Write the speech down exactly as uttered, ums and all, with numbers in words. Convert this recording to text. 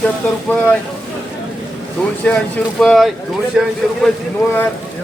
पंच्याहत्तर रुपये, दोनशे ऐंशी रुपये, दोनशे ऐंशी रुपये सिल्वर.